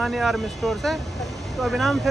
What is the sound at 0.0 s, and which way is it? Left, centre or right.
Speech, centre.